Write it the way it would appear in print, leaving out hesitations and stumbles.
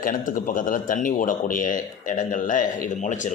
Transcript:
கிணத்துக்கு பக்கத்தில் தண்ணி ஓடக்கூடிய இடங்கள்ல இது முளைச்சிருக்கும்.